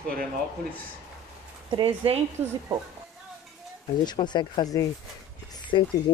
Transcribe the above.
Florianópolis. 300 e pouco. A gente consegue fazer 120,